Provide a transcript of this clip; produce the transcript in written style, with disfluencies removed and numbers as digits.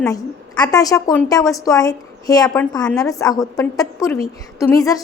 नाही. आता अशा कोणत्या वस्तू आहेत हे आपण पाहणारच आहोत, पण तत्पूर्वी तुम्ही जर